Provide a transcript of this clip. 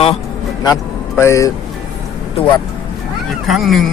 นัดไป ตรวจ อีกครั้งหนึ่ง